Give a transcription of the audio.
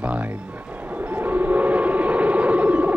Vibe.